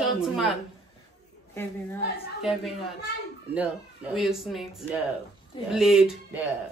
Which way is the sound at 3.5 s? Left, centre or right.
Centre.